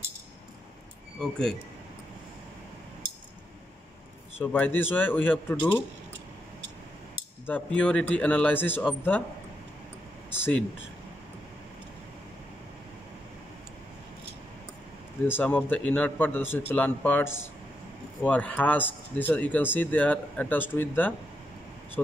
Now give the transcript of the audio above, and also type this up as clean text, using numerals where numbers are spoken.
Okay, so by this way we have to do the purity analysis of the seed. This is some of the inner part, this is plant parts or husk. These are, you can see they are attached with the, so.